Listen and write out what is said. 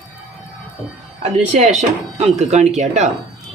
അതിനുശേഷം നമുക്ക് കാണിക്കാം കേട്ടോ.